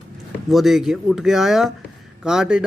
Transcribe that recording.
वो देखिए उठ के आया, काट।